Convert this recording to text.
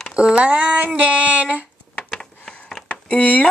London.